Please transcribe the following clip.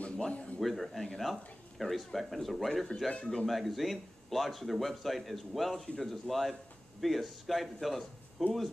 What and where they're hanging out. Carrie Speckman is a writer for Jacksonville Magazine, blogs for their website as well. She joins us live via Skype to tell us who's